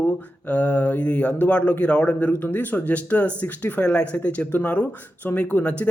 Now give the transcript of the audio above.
ఇది అందుబాటులోకి రావడం జరుగుతుంది. సో జస్ట్ 65 ల్యాక్స్ అయితే చెప్తున్నారు. సో మీకు నచ్చితే.